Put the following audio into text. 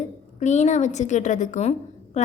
க்ளீனாக வச்சுக்கிடுறதுக்கும்.